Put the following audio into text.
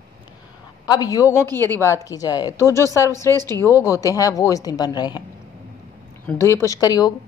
अब योगों की यदि बात की जाए तो जो सर्वश्रेष्ठ योग होते हैं वो इस दिन बन रहे हैं। द्विपुष्कर योग,